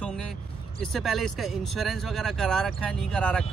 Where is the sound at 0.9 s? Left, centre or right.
Centre.